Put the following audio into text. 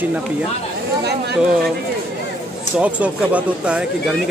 ना पिए। तो शौक शौक का बात होता है कि गर्मी।